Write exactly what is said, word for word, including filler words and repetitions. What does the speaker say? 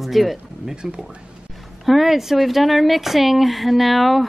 Let's do it. Mix and pour. All right, so we've done our mixing, and now